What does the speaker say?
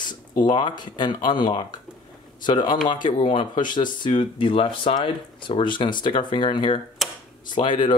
Lock and unlock. So to unlock it, we want to push this to the left side. So we're just going to stick our finger in here, slide it